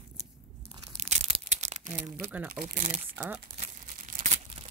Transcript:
And we're going to open this up.